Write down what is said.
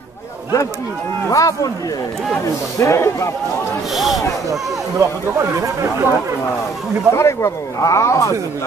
Zefki, łapą. Ty? Chyba podrowali, nie? Dalej głową.